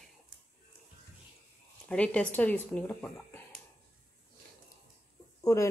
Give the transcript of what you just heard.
அப்படியே tester use பண்ணி கூட போடலாம். ஒரு